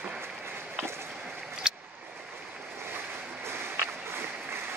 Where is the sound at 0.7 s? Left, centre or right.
Right.